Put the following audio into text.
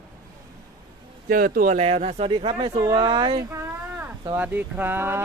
เจอตัวแล้วนะ สวัสดีครับแม่สวย สวัสดีครับ